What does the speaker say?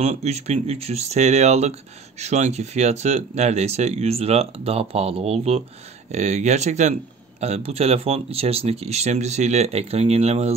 3300 TL'ye aldık. Şu anki fiyatı neredeyse 100 lira daha pahalı oldu. Gerçekten bu telefon içerisindeki işlemcisiyle, ekran yenileme